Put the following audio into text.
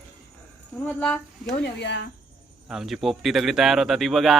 म्हणून म्हटला घेऊन येऊया. आमची पोपटी तगडी तयार होता ती बघा.